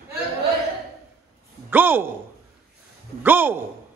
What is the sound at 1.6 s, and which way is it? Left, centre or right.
Speech, centre.